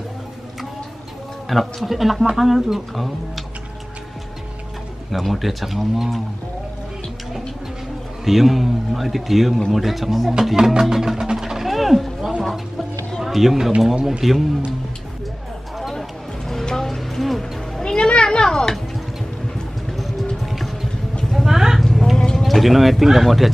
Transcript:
Enak. Masih enak makan dulu. Oh. Nggak mau diajak ngomong. Diem, no itu diem, nggak mau diajak ngomong, diem. Diem, nggak mau ngomong, diem. Ini mama. Jadi no itu nggak mau diajak.